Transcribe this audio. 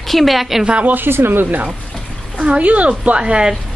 Came back and found, well, she's going to move now. Oh, you little butthead.